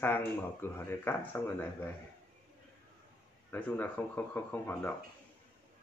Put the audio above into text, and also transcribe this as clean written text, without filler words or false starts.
Sang mở cửa để cắt xong rồi lại về. Nói chung là không hoạt động.